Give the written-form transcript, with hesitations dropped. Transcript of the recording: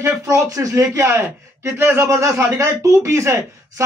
Frocks लेके आए हैं, कितने जबरदस्त आर्टिकल है, 2 पीस है।